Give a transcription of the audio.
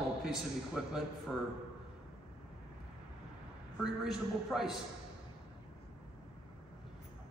Piece of equipment for pretty reasonable price.